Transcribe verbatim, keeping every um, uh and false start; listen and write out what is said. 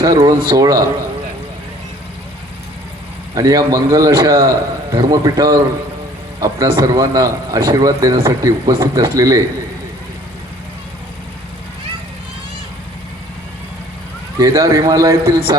कलशारोहण सोहळा आणि या मंगल अशा धर्मपीठावर आपणा सर्वांना आशीर्वाद देण्यासाठी उपस्थित असलेले केदार हिमालयातील.